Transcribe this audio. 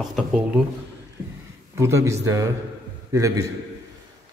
Taxta poldur. Burada bizdə belə bir